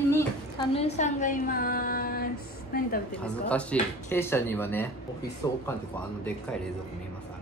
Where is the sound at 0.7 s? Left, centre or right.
Centre.